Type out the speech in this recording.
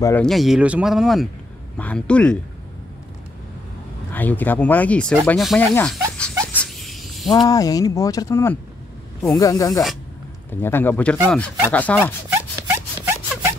Balonnya yellow semua teman-teman. Mantul. Ayo kita pompa lagi sebanyak-banyaknya. Wah, yang ini bocor teman-teman. Oh, enggak. Ternyata enggak bocor teman-teman. Kakak salah.